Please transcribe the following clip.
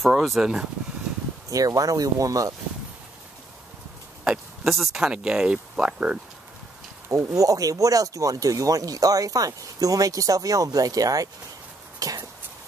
Frozen. Here, why don't we warm up? This is kind of gay, Blackbird. Okay, what else do you want to do? All right, fine. You will make yourself your own blanket, all right?